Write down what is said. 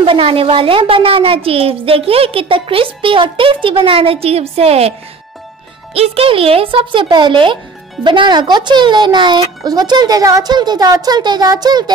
बनाने वाले हैं बनाना चिप्स। देखिए कितना क्रिस्पी और tasty banana chips है। इसके लिए सबसे पहले बनाना को छील लेना है। उसको छिलते जाओ, छिलते जाओ, छिलते जाओ, छिलते।